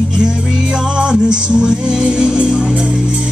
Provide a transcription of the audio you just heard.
Carry on this way.